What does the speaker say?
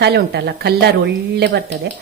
ಮಸಾಲೆ ಉಂಟಲ್ಲ, ಕಲ್ಲರ್ ಒಳ್ಳೆ ಬರ್ತದೆ.